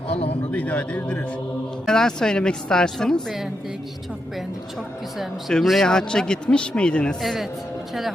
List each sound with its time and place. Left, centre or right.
0.5 s speech: left
1.9 s a man's voice: centre
5.5 s a man's voice: centre
7.2 s a man's voice: centre